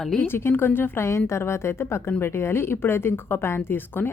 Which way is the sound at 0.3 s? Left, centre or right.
Left.